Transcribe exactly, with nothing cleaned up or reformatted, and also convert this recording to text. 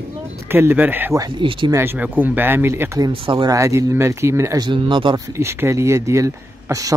كان البارح واحد الاجتماع جمعكم بعامل إقليم الصويره عادل المالكي من أجل النظر في الإشكالية ديال الشط.